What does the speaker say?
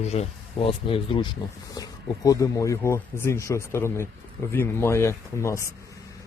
Дуже класно і зручно. Обходимо його з іншої сторони. Він має у нас.